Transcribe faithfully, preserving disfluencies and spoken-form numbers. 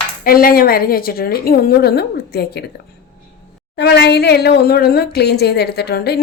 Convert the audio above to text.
എല്ലാം ഞാൻ വരഞ്ഞു വെച്ചിട്ടുണ്ട്. ഇനി ഒന്നുകൂടെ ഒന്ന് വൃത്തിയാക്കിയെടുക്കാം. നമ്മൾ അയില എല്ലാം ഒന്നുകൂടെ ഒന്ന് ക്ലീൻ ചെയ്തെടുത്തിട്ടുണ്ട്.